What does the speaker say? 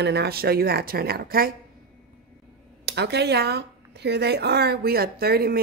And I'll show you how it turned out, okay? Okay, y'all, here they are. We are 30 minutes.